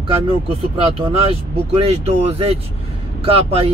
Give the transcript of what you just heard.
Camion cu supratonaj, București 20, K.